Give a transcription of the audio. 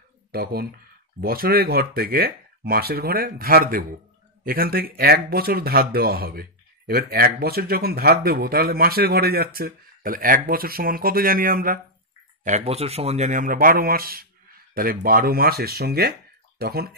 তখন বছরের ঘর থেকে মাসের ঘরে ধার দেব। এখান থেকে এক বছর ধার দেওয়া হবে। এবার এক বছর যখন ধার দেবো তাহলে মাসের ঘরে যাচ্ছে, তাহলে এক বছর সমান কত জানি আমরা? এক বছর সমান জানি আমরা 12 মাস। তাহলে 12 মাস এর সঙ্গে তখন।